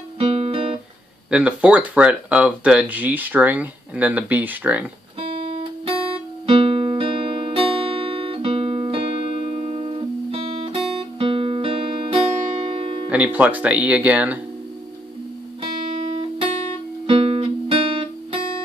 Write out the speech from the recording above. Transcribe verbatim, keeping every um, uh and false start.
Then the fourth fret of the G string, and then the B string. Then he plucks the E again.